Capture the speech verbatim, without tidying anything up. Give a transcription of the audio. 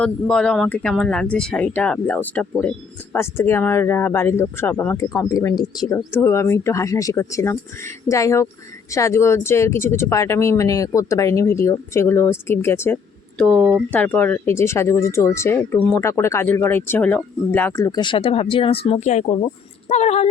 বলো আমাকে কেমন লাগছে শাড়িটা, ব্লাউজটা পরে। পাশ থেকে আমার বাড়ির লোক সব আমাকে কমপ্লিমেন্ট দিচ্ছিলো, তো আমি একটু হাসাহাসি করছিলাম। যাই হোক, সাজগোজের কিছু কিছু পার্ট আমি মানে করতে পারিনি ভিডিও, সেগুলো স্কিপ গেছে। তো তারপর এই যে সাজুগুজু চলছে, একটু মোটা করে কাজল পরার ইচ্ছে হলো ব্ল্যাক লুকের সাথে, ভাবছিলাম স্মোকি I করবো, তারপর ভাবলাম।